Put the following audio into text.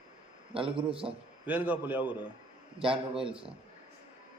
నలుగురు సార్. వేణుగోపాల్ ఎవరు? జాండ్రబైల్ సార్.